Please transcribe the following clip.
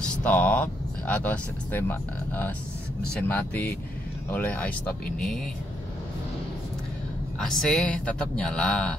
Stop atau sistem mesin mati oleh iStop ini, AC tetap nyala.